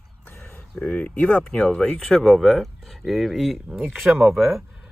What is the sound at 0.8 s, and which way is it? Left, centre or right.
Speech, left.